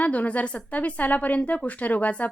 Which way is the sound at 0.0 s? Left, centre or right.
Left.